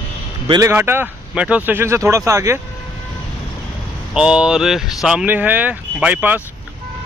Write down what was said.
Beleghata metro station से थोड़ा सा आगे और सामने है बाईपास।